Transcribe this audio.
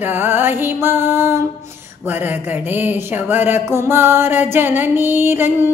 ತ್ರಾಹಿ ಮಾಂ. ವರಗಣೇಶ ವರಕುಮಾರ ಜನನೀ.